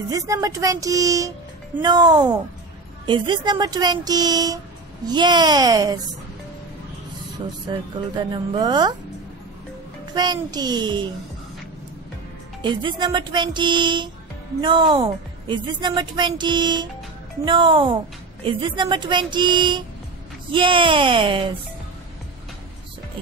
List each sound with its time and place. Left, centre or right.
0.1 s a woman's voice: centre
8.2 s a woman's voice: centre
10.1 s a woman's voice: centre
12.6 s a woman's voice: centre